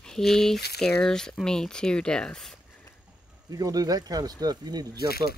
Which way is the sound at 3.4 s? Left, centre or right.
Right.